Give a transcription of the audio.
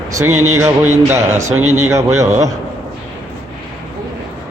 승인이가 보인다. 승인이가 보여.